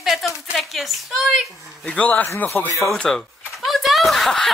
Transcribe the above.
Bedovertrekjes. Doei! Ik wilde eigenlijk nog op de foto. Foto?